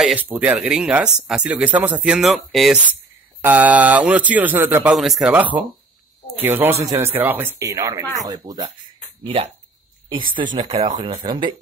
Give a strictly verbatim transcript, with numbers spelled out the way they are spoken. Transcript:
Es putear gringas. Así lo que estamos haciendo es... Uh, unos chicos nos han atrapado un escarabajo. Que os vamos a enseñar el escarabajo. Es enorme, el hijo de puta. Mirad, esto es un escarabajo rinoceronte.